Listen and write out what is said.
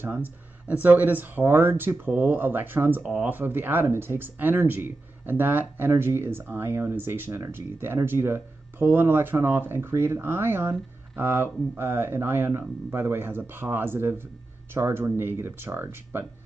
And so it is hard to pull electrons off of the atom. It takes energy, and that energy is ionization energy. The energy to pull an electron off and create an ion. An ion, by the way, has a positive charge or negative charge. But